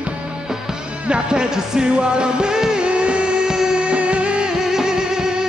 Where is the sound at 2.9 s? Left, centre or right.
Right.